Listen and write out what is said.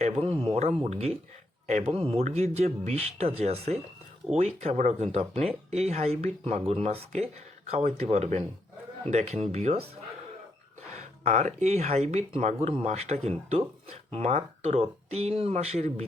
এবং মরা মুরগি এবং মুরগির যে বিষটা যে আছে ওই খাবারও কিন্তু আপনি এই হাইব্রিড মাগুর মাছকে খাওয়াইতে পারবেন। দেখেন বিয়স, আর এই হাইব্রিড মাগুর মাছটা কিন্তু মাত্র 3 মাসের।